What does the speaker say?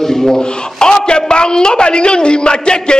Du mois. Ok, bango balingi ondima te ke.